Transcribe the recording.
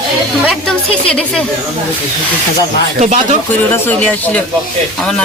একদম শেষে দিয়েছে। তো বাধ্য করে ওরা চলে আসলো। আমার।